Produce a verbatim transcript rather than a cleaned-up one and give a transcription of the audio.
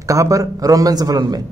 कहाँ पर? रोम्बेनसेफेलॉन में।